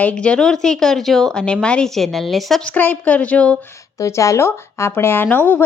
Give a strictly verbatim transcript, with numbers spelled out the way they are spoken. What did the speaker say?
Like જરૂરથી કરજો અને મારી ચેનલને સબસ્ક્રાઈબ કરજો. તો ચાલો આપણે આ નવું.